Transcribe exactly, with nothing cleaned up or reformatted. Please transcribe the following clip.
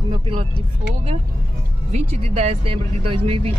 Meu piloto de fuga, vinte de dezembro de dois mil e vinte.